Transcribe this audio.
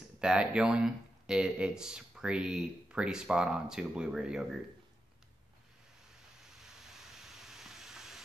That going, it's pretty spot on to blueberry yogurt.